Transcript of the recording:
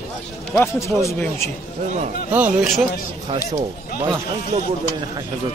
Рафт митрозу беем чи? Ҳа, лоиқ шуд? Қасоб. Ба чанд кило бурдем 8000.